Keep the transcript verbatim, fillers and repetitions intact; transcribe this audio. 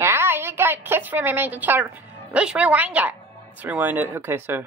Ah, you got a kiss from him, Angel Chatter. Let's rewind it. Let's rewind it. Okay, so.